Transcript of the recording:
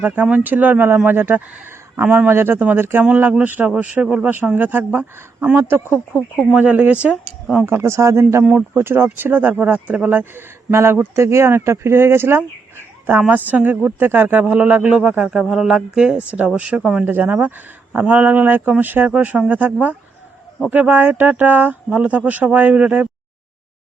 কেমন ছিল আর মেলার মজাটা, আমার মজাটা তোমাদের কেমন লাগলো সেটা অবশ্যই বলবা, সঙ্গে থাকবা। আমার তো খুব খুব খুব মজা লেগেছে, কারণ কালকে সারাদিনটা মুড প্রচুর অফ ছিল। তারপর রাত্রেবেলায় মেলা ঘুরতে গিয়ে অনেকটা ফ্রি হয়ে গেছিলাম। তা আমার সঙ্গে ঘুরতে কার কার ভালো লাগলো বা কার কার ভালো লাগবে সেটা অবশ্যই কমেন্টে জানাবা। আর ভালো লাগলে like, comment, share করে সঙ্গে থাকবা। ওকে, বাই, টাটা, ভালো থাকো সবাই। ভিডিওটা।